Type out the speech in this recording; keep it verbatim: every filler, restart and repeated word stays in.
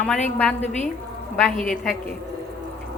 আমার এক বান্ধবী বাহিরে থাকে।